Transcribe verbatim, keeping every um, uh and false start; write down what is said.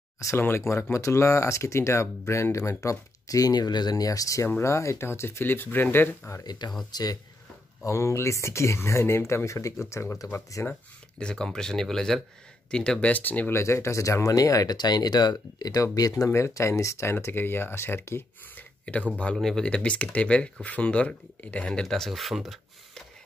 আসসালামু আলাইকুম রহমতুল্লাহ। আজকে তিনটা ব্র্যান্ড মানে top three nebuliser নিয়ে আসছি আমরা। এটা হচ্ছে ফিলিপস ব্র্যান্ডের, আর এটা হচ্ছে অংলিসিকি, নেমটা আমি সঠিক উচ্চারণ করতে পারতেছি না। এটা হচ্ছে কম্প্রেশন নেবুলাইজার। তিনটা বেস্ট নেবুলাইজার। এটা হচ্ছে জার্মানি, আর এটা চাইন, এটা এটা ভিয়েতনামের, চাইনিজ, চায়না থেকে ইয়া আসে আর কি। এটা খুব ভালো নেবুলাইজার, এটা বিস্কিট টাইপের, খুব সুন্দর। এটা হ্যান্ডেলটা আছে খুব সুন্দর।